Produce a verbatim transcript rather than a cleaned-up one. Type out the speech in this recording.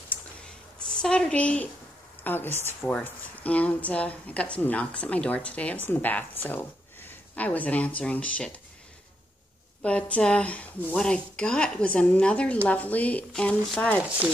Saturday, August fourth, and uh, I got some knocks at my door today. I was in the bath, so I wasn't answering shit. But uh, what I got was another lovely N five to